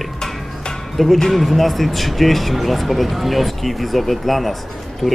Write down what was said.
Do godziny 12:30 można składać wnioski wizowe dla nas,